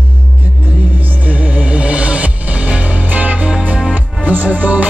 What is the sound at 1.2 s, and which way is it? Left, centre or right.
Music, right.